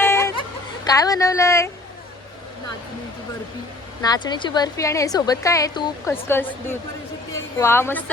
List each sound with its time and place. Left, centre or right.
0.0 s a sound: centre
0.9 s a woman's voice: centre
4.0 s a woman's voice: centre